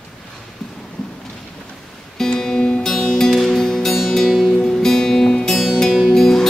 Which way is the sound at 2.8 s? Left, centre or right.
Centre.